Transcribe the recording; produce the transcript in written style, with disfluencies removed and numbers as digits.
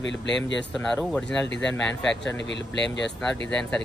వీళ్ళు బ్లేమ్ చేస్తున్నారు, original design మ్యానుఫ్యాక్చర్ని వీళ్ళు బ్లేమ్ చేస్తున్నారు, డిజైన్ సరిగ్గా.